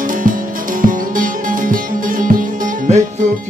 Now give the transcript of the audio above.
Mektup.